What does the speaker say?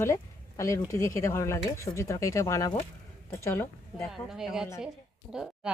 হলে তাহলে রুটি দিয়ে খেতে ভালো লাগে। সবজির তরকারিটা বানাবো, তো চলো দেখো হয়ে গেছে।